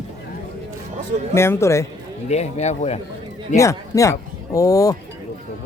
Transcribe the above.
แม่มันตัวไหน เด้แม่พูดอ่ะ เนี่ย โอ้ ลูกตัว